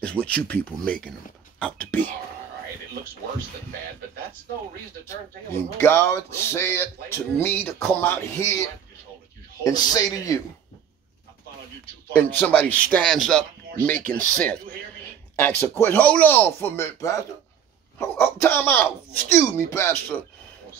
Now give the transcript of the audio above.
Is what you people making them out to be. All right, it looks worse than bad, but that's no reason to turn tail. And God said to me to come out here and say to you, and somebody stands up making sense, asks a question. Hold on for a minute, Pastor. Hold, time out. Excuse me, Pastor.